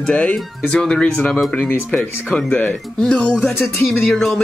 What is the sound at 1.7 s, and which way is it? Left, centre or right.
Speech, left.